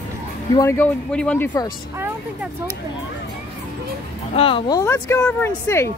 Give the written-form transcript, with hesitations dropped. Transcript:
You want to go? What do you want to do first? I don't think that's open. Oh, well, let's go over and see.